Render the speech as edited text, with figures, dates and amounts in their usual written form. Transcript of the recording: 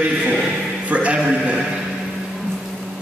Grateful for everything.